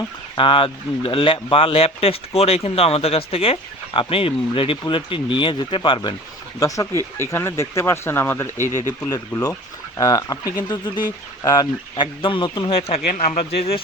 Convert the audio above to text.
বা lab test করে কিন্তু আমাদের কাছ থেকে আপনি রেডি পুলেটটি নিয়ে যেতে পারবেন। দর্শক, এখানে দেখতে পাচ্ছেন আমাদের এই রেডি পুলেটগুলো। আপনি কিন্তু যদি একদম নতুন হয়ে থাকেন, আমরা যে যে